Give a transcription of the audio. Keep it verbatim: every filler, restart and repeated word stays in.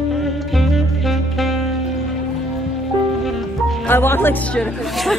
I walked like straight across.